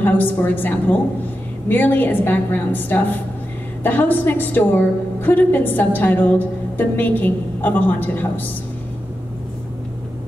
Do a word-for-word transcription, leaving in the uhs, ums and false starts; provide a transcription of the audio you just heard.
House, for example, merely as background stuff, The House Next Door could have been subtitled The Making of a Haunted House.